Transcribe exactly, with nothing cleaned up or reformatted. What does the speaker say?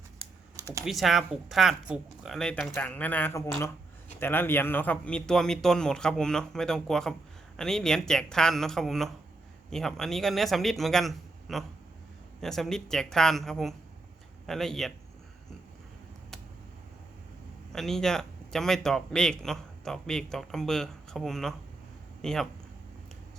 ปลุกวิชาปลุกธาตุปลุกอะไรต่างๆ นานาครับผมเนาะแต่ละเหรียญเนาะครับมีตัวมีตนหมดครับผมเนาะไม่ต้องกลัวครับ อันนี้เหรียญแจกทานเนาะครับผมเนาะ นี่ครับ อันนี้ก็เนื้อสำริดเหมือนกันเนาะ เนื้อสำริดแจกทานครับผม รายละเอียด อันนี้จะจะไม่ตอกเลขเนาะตอกเลขตอก number ครับผมเนาะ นี่ครับ